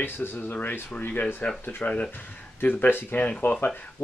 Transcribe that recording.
This is a race where you guys have to try to do the best you can and qualify.